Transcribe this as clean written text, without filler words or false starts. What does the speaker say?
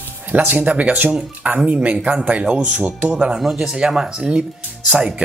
La siguiente aplicación a mí me encanta y la uso todas las noches, se llama Sleep Cycle.